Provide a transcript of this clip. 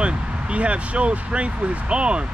He hath showed strength with his arm.